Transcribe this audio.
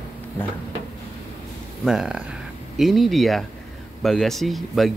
Nah, ini dia bagasi.